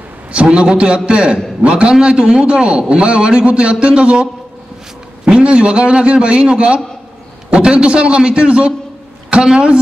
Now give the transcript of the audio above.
そんなことやって分かんないと思うだろう。お前は悪いことやってんだぞ。みんなに分からなければいいのか。お天道様が見てるぞ。必ず。